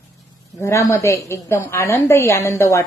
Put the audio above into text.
घरामध्ये एकदम आनंदही आनंद वाटतो.